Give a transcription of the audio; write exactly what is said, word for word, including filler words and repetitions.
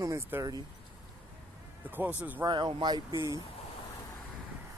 Is thirty. The closest round might be.